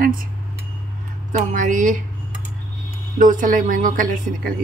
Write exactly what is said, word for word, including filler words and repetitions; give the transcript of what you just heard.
Friends, तो हमारी ये दो सलाई मैंगो कलर से निकल गई।